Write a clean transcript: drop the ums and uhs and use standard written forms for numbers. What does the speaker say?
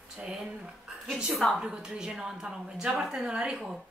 Cioè, che ci compri con 13,99? Già partendo la ricotta.